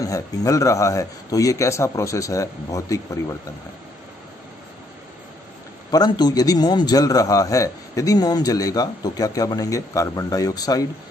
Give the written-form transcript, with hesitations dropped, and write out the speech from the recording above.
है, पिघल रहा है, तो ये कैसा प्रोसेस है? भौतिक परिवर्तन है। परंतु यदि मोम जल रहा है, यदि मोम जलेगा तो क्या क्या बनेंगे? Carbon dioxide,